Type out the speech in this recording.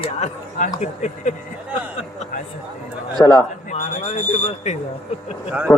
चला.